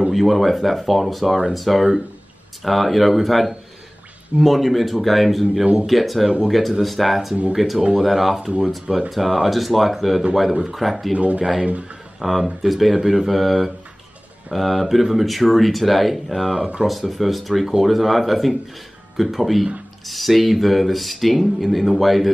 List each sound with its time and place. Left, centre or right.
0.1 s speech: centre
5.4 s speech: centre
5.9 s speech: centre
11.3 s speech: centre
16.5 s speech: right
16.8 s speech: centre